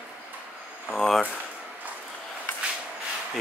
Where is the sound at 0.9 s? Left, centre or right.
Centre.